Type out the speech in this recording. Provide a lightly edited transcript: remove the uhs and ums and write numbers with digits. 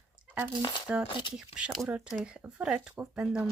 A więc do takich przeuroczych woreczków będą